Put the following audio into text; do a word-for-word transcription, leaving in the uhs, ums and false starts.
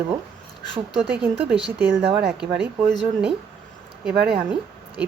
দেবো। শুক্তোতে কিন্তু বেশি তেল দেওয়ার একেবারেই প্রয়োজন নেই। এবারে আমি এই